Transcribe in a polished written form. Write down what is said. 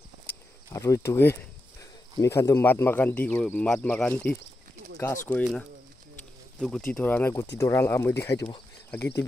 Aru etu ke ami khan tu Mahatma Gandhi ghas koi na. Etu guti dhora nai, guti dhora laga moi dikhai dibo. Age te.